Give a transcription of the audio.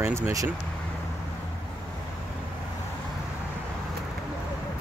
Transmission.